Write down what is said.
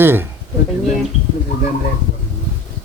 มันสิแม่นเลขบน